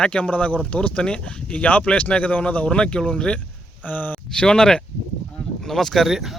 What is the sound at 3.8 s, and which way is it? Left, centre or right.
Speech, left.